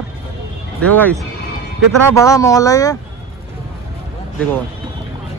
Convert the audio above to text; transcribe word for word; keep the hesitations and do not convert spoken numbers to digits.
देखो गाइस कितना बड़ा मॉल है ये, देखो।